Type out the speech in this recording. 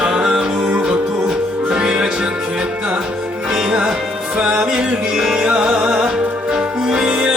아무것도 후회하지 않겠다. Mia familia.